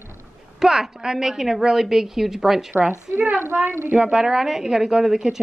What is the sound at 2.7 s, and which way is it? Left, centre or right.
Speech, right.